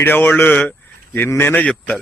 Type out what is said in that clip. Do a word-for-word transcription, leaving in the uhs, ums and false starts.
Media వాళ్ళు ఎన్నైనా చెప్తారు.